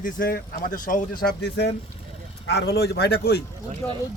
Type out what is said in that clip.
দিছে, আমাদের সভাপতি সাহেব দিয়েছেন, আর হলো ওই যে ভাইটা কই?